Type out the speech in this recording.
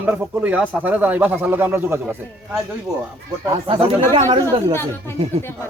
আমরা পক্ষ লইয়া চাচারে জানাইবা, চাচার লগে আমরা যোগাযোগ আছে। চাচার লগে আমারও যোগাযোগ আছে।